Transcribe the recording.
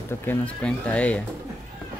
¿Qué nos cuenta ella?